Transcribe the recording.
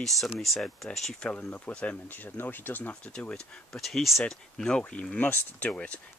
Suddenly said she fell in love with him, and she said no, he doesn't have to do it. But he said no, he must do it.